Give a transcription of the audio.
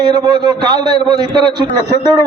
ಇರ್ಬೋದು, ಕಾಲ್ರ ಇರ್ಬೋದು, ಇತರ ಸದೃಢ.